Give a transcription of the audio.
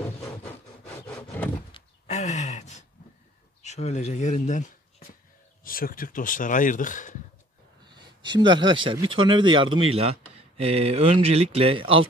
Evet. Şöylece yerinden söktük dostlar, ayırdık. Şimdi arkadaşlar bir tornavida yardımıyla öncelikle alt